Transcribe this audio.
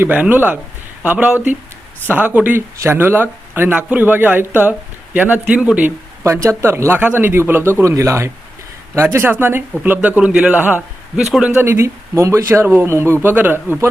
92 लाख, अमरावती 6 कोटी 96 लाख आणि नागपूर विभागीय आयुक्त यांना 3 कोटी 75 लाखाचा निधी उपलब्ध करून दिला आहे. राज्य शासनाने उपलब्ध करून दिलेला हा 20 कोटींचा निधी मुंबई शहर व मुंबई.